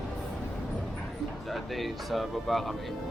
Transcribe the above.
Dati sa baba kami.